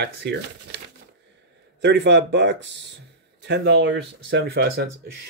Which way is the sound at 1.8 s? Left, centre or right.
Right.